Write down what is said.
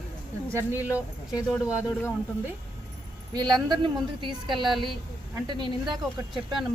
జర్నీలో చేదోడు వాదోడుగా ఉంటుంది. వీళ్ళందరినీ ముందుకు తీసుకెళ్ళాలి అంటే నేను ఇందాక ఒకటి చెప్పాను.